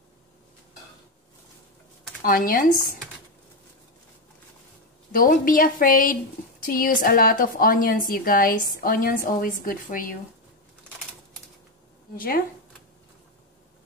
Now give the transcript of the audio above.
Onions. Don't be afraid to use a lot of onions, you guys. Onions always good for you. Ginger.